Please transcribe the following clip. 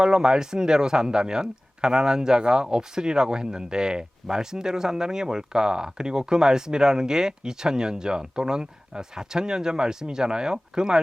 말씀대로 산다면 가난한 자가 없으리라고 했는데 말씀대로 산다는 게 뭘까? 그리고 그 말씀이라는 게 2000년 전 또는 4000년 전 말씀이잖아요. 그